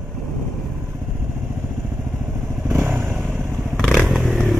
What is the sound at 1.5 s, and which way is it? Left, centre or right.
Vehicle, right.